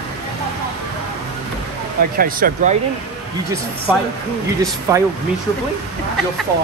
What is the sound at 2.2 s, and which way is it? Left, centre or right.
Speech, centre.